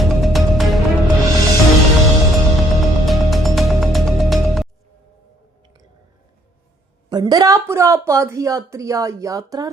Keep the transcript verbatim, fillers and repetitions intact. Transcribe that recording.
Pandharpur ಪಾದಯಾತ್ರೆಯ Yatra.